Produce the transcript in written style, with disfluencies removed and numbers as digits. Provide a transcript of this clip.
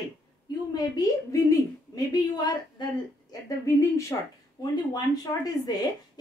You may be winning. Maybe you are at the winning shot. Only one shot is there.